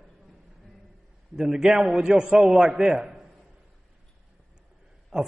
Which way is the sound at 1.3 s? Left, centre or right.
Centre.